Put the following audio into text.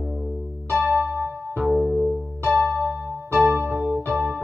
(no speech)